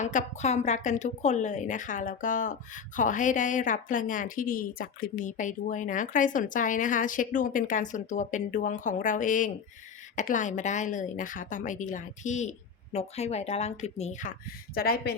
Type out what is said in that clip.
กับความรักกันทุกคนเลยนะคะ แล้วก็ขอให้ได้รับพลังงานที่ดีจากคลิปนี้ไปด้วยนะ ใครสนใจนะคะ เช็คดวงเป็นการส่วนตัวเป็นดวงของเราเอง แอดไลน์มาได้เลยนะคะ ตาม ID Line ที่นกให้ไว้ด้านล่างคลิปนี้ค่ะ จะได้เป็น